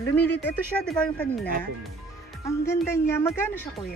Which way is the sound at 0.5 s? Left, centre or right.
Centre.